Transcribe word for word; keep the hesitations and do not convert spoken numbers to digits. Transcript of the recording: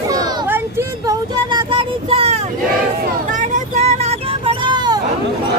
वंचित बहुजन आघाडीचा. तायडे सर आगे बढ़ो.